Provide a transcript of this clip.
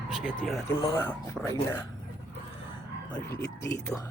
So ito yung ating mga fry na maliliit dito.